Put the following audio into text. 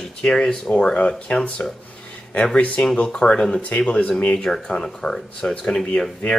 Sagittarius, or Cancer. Every single card on the table is a major arcana card, so it's going to be a very,